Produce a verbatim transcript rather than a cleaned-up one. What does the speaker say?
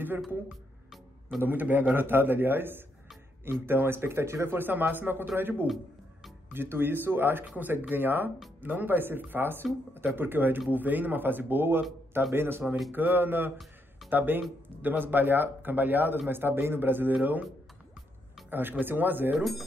Liverpool. Mandou muito bem a garotada, aliás. Então a expectativa é força máxima contra o Red Bull. Dito isso, acho que consegue ganhar. Não vai ser fácil, até porque o Red Bull vem numa fase boa, tá bem na Sul-Americana, tá bem, deu umas cambaleadas, mas tá bem no Brasileirão. Acho que vai ser um a zero.